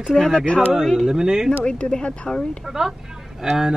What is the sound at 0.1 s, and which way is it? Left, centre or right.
Speech, centre.